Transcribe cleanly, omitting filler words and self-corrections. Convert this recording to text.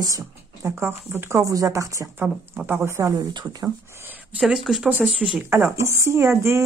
D'accord? Votre corps vous appartient. Enfin bon, on va pas refaire le truc. Hein. Vous savez ce que je pense à ce sujet. Alors, ici, il y a des...